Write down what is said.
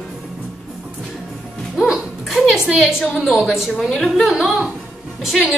Ну, конечно, я еще много чего не люблю, но еще я не